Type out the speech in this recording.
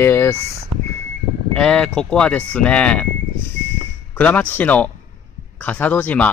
です。ここはですね、下松市の笠戸島。